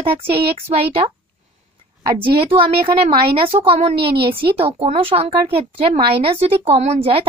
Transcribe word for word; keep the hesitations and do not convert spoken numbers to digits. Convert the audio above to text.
থাকছে এই এক্স ওয়াইটা। আর যেহেতু আমি এখানে মাইনাসও কমন নিয়ে নিয়েছি, তো কোনো সংখ্যার ক্ষেত্রে মাইনাস যদি কমন যায়।